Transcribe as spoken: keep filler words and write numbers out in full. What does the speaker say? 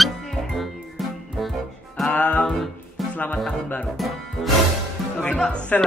Say Happy New Year in Indonesia? Um, selamat tahun baru. Oke, Sebab-